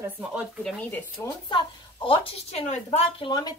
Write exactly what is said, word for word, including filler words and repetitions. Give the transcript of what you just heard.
Smo od piramide sunca. Očišćeno je dva kilometra.